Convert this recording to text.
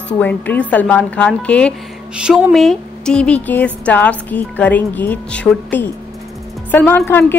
Entry Salman Khan के show में TV के स्टार्स की करेंगी छुट्टी। सलमान खान के।